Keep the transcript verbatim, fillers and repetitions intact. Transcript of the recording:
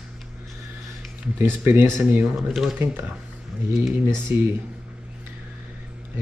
Não tenho experiência nenhuma, mas eu vou tentar. E nesse.